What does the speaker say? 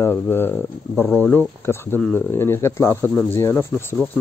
بال rouleau كتخدم، يعني كتطلع الخدمة مزيانه في نفس الوقت.